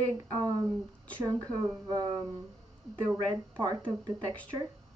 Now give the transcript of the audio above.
Big chunk of the red part of the texture.